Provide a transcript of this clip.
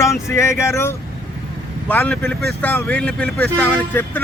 CI గారు వాళ్ళని పిలిపిస్తాం, వీళ్ళని పిలిపిస్తామని చెప్తున్నారు.